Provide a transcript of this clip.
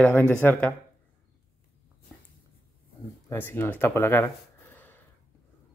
Las ven de cerca. A ver si no les tapo la cara.